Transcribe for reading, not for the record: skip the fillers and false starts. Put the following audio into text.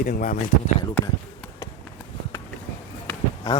หนึ่งว่าไม่ต้องถ่ายรูปนะ เอา